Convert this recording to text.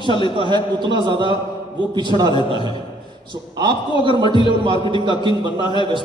लेता है उतना ज्यादा वो पिछड़ा रहता है। सो आपको अगर multi level marketing का किंग बनना है।